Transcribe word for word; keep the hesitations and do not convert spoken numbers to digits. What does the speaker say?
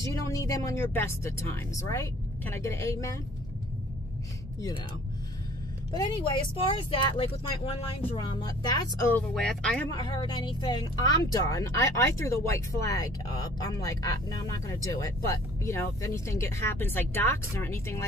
You don't need them on your best of times, right? Can I get an amen? You know. But anyway, as far as that, like with my online drama, that's over with. I haven't heard anything. I'm done. I, I threw the white flag up. I'm like, I, no, I'm not gonna do it. But, you know, if anything get, happens like docs or anything like